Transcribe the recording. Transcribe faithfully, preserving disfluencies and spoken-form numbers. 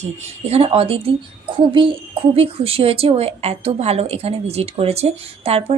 এখানে অদিতি খুবই খুবই খুশি হয়েছে, ও এত ভালো এখানে ভিজিট করেছে। তারপর।